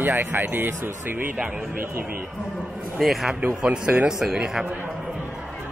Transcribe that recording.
นิยายขายดีสู่ซีรีส์ดังบนวีทีวี นี่ครับดูคนซื้อหนังสือนี่ครับ